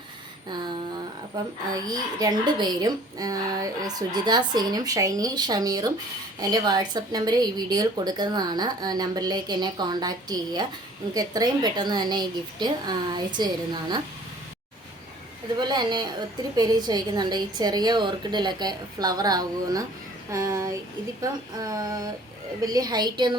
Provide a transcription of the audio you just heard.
അപ്പം ഈ രണ്ട് പേരും, സുജിത സീനും ഷൈനി ഷമീറും, എന്റെ വാട്സപ്പ് നമ്പർ ഈ വീഡിയോയിൽ കൊടുക്കുന്നതാണ്. നമ്പറിലേക്ക് എന്നെ കോൺടാക്റ്റ് ചെയ്യുക. നിങ്ങൾക്ക് എത്രയും പെട്ടെന്ന് തന്നെ ഈ ഗിഫ്റ്റ് അയച്ചു തരുന്നതാണ്. അതുപോലെ തന്നെ ഒത്തിരി പേര് ചോദിക്കുന്നുണ്ട്, ഈ ചെറിയ ഓർക്കിഡിലൊക്കെ ഫ്ലവർ ആകുമെന്ന്. ഇതിപ്പം വലിയ ഹൈറ്റ് ഒന്നും.